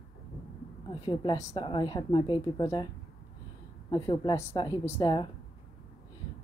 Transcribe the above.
I feel blessed that I had my baby brother. I feel blessed that he was there.